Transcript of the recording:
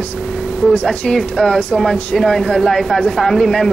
who's achieved so much, in her life as a family member.